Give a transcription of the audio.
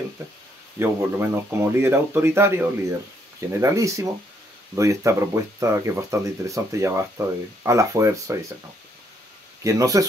Yo, por lo menos como líder autoritario, líder generalísimo, doy esta propuesta que es bastante interesante, ya basta de a la fuerza y se acabó. Quien no se